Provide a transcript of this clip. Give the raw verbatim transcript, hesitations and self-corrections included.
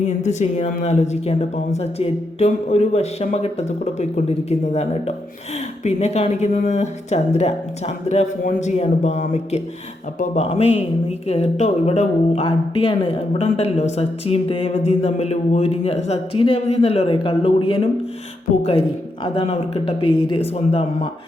എന്ത് ചെയ്യണം എന്ന് ആലോചിക്കാണ്ട് പാവം സച്ചി ഏറ്റവും ഒരു വിഷമഘട്ടത്തിൽ കൂടെ പോയിക്കൊണ്ടിരിക്കുന്നതാണ് കേട്ടോ. പിന്നെ കാണിക്കുന്നത് ചന്ദ്ര ചന്ദ്ര ഫോൺ ചെയ്യാണ് ഭാമയ്ക്ക്. അപ്പോൾ ഭാമേ, നീ കേട്ടോ, ഇവിടെ അടിയാണ്, ഇവിടെ ഉണ്ടല്ലോ സച്ചിയും രേവതിയും തമ്മിൽ ഒരിഞ്ഞ, സച്ചിയും രേവതിയും എന്നല്ലേ പറയുക, കള്ളുകുടിയനും പൂക്കാരിയും, അതാണ് അവർക്കിട്ട പേര്, സ്വന്തം അമ്മ.